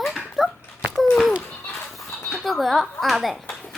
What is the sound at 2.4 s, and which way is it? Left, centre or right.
Speech, centre.